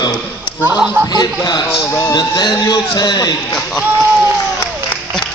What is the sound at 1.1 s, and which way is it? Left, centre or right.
A man's voice, left.